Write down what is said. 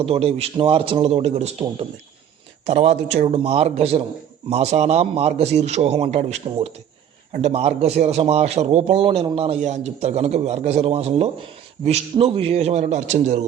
విష్ణువార్చనలతోటి గడుస్తూ ఉంటుంది. తర్వాత వచ్చేటువంటి మార్గశిరం, మాసానాం మార్గశీర్షోహం అంటాడు విష్ణుమూర్తి. అంటే మార్గశిరస మాస రూపంలో నేను ఉన్నానయ్యా అని చెప్తారు. కనుక మార్గశిర మాసంలో విష్ణు విశేషమైనటువంటి అర్చన జరుగుతుంది.